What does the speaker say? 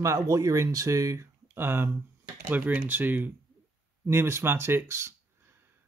No matter what you're into, whether you're into numismatics,